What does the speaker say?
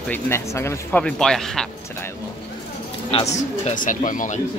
Complete mess. I'm going to probably buy a hat today as well, as per said by Molly.